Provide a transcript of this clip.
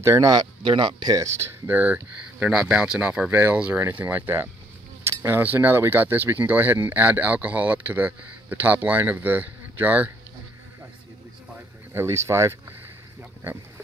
They're not pissed. They're not bouncing off our veils or anything like that. So now that we got this, we can go ahead and add alcohol up to the top line of the jar. I see at least five. Right At least five. Yep. Yep.